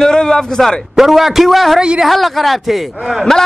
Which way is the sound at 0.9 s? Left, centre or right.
Centre.